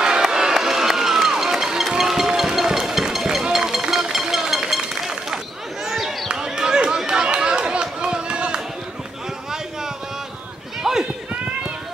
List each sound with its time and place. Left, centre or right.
0.0 s music: centre
3.5 s vehicle: centre
4.5 s run: centre
5.9 s basketball bounce: centre
6.2 s basketball bounce: centre
7.1 s run: right
10.8 s run: centre